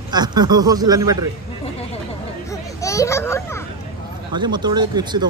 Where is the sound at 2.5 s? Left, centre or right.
Centre.